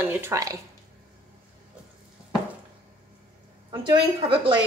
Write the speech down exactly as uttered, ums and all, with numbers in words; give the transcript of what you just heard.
On your tray. I'm doing probably